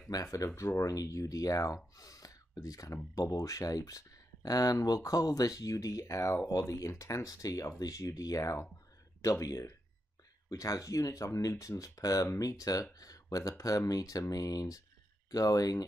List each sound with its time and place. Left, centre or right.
0.1 s speech: left